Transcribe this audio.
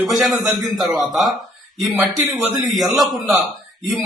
విభజన జరిగిన తర్వాత ఈ మట్టిని వదిలి వెళ్లకుండా ఈ.